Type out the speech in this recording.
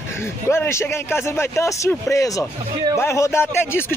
Quando ele chegar em casa, ele vai ter uma surpresa, ó. Vai rodar até disco.